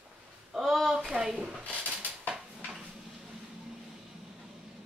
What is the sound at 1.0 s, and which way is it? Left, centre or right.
Speech, centre.